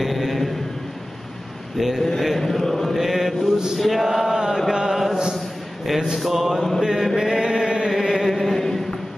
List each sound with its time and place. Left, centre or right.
0.0 s a sound: centre
1.8 s chant: centre
2.1 s mantra: centre
2.4 s chant: centre
3.0 s mantra: centre
3.7 s chant: centre
6.1 s chant: centre
7.9 s chant: centre